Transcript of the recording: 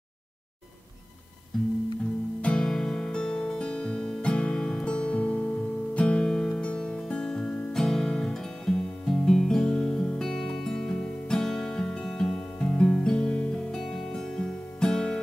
(no speech)